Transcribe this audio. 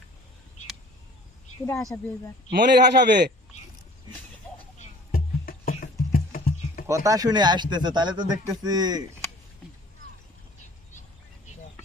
কিটা হাসাবি এবার? মনির হাসাবে। কথা শুনে আসতেছে, তাহলে তো দেখতেছি।